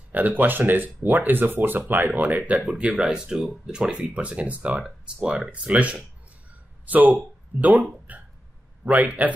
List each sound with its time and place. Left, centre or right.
0.1 s speech: right